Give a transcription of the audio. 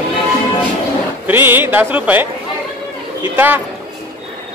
Free 10 रुपये कितना?